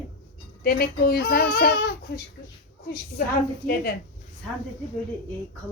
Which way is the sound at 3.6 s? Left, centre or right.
Left.